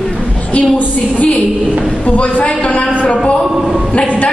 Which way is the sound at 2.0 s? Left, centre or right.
Left.